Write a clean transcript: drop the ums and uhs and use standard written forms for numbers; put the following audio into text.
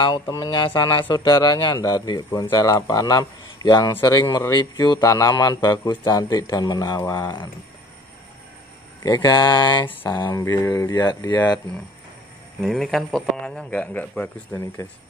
Tahu temennya, sanak saudaranya dari Bonsai 86 yang sering mereview tanaman bagus, cantik dan menawan. Oke guys, sambil lihat-lihat. Ini kan potongannya nggak bagus dan nih guys.